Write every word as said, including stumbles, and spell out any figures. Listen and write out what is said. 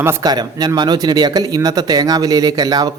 നമസ്കാരം, ഞാൻ മനോജ് നെടിയാക്കൽ. ഇന്നത്തെ തേങ്ങാവിലയിലേക്ക് എല്ലാവർക്കും.